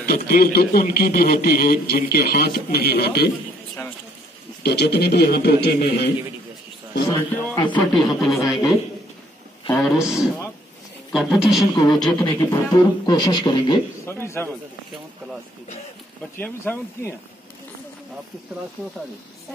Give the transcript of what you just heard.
तकदीर तो उनकी भी होती है जिनके हाथ नहीं होते। तो जितने भी यहाँ पर टीमें हैं, एफर्ट यहाँ पर लगाएंगे और इस कंपटीशन को वो जीतने की भरपूर कोशिश करेंगे। सभी सेवन्थ क्लास की बच्चियां भी सेवन्थ की हैं। आप किस क्लास के हो सारे?